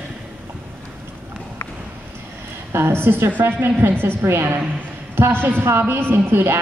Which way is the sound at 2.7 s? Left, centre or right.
Right.